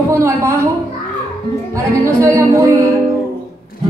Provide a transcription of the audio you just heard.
Micrófono al bajo para que no se oiga muy.